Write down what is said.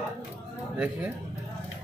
देखिए।